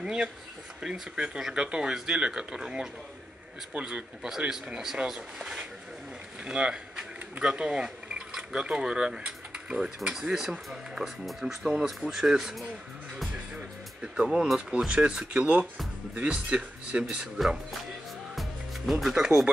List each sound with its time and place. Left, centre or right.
0.0 s speech: centre
13.6 s music: centre
14.8 s speech: centre
18.3 s music: centre